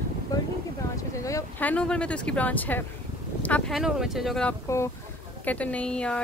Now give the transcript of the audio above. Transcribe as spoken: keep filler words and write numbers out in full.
Berlin की branch में चले जाओ, या हैनोवर में तो इसकी ब्रांच है, आप हैनोवर में चले जाओ। अगर आपको कहते हो नहीं यार।